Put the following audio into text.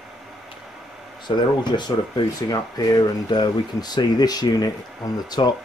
So they're all just sort of booting up here, and we can see this unit on the top.